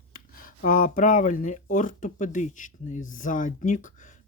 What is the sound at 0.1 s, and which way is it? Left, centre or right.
Speech, left.